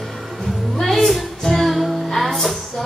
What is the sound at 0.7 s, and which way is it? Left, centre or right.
Music, centre.